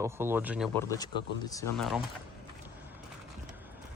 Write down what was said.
Охолодження бардачка кондиціонером.